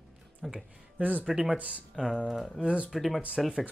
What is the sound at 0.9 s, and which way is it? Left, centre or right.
Speech, right.